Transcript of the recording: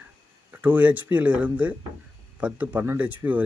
2 ஹெச்பியிலிருந்து 10-12 HP.